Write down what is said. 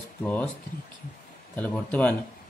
Plus 3q। ତାହେଲେ ବର୍ତ୍ତମାନ।